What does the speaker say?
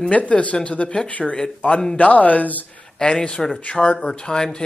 Admit this into the picture, it undoes any sort of chart or timetable.